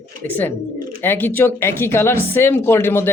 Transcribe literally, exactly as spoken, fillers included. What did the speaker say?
দেখছেন, একই চোখ, একই কালার, সেম কোয়ালিটির মধ্যে।